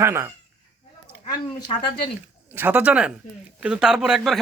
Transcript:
খায় না। আমি সাঁতার জানি। সাঁতার জানেন, কিন্তু তারপর একবার।